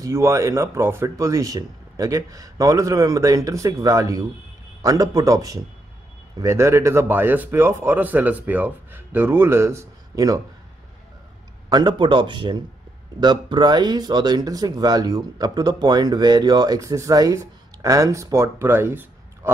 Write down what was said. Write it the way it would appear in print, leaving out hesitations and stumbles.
You are in a profit position. Okay, now always remember the intrinsic value under put option, whether it is a buyer's payoff or a seller's payoff, the rule is, under put option, the price or the intrinsic value up to the point where your exercise and spot price